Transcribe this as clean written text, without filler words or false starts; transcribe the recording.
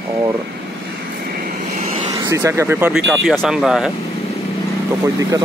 और CSAT का paper भी काफ़ी आसान रहा है, तो कोई दिक्कत।